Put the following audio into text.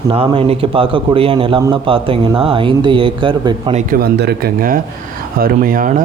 நாம் இன்றைக்கி பார்க்கக்கூடிய நிலம்னு பார்த்தீங்கன்னா 5 ஏக்கர் விற்பனைக்கு வந்திருக்குங்க. அருமையான.